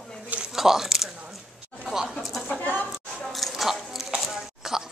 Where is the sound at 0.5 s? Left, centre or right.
Centre.